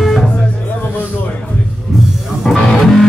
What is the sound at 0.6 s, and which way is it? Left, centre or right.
Music, left.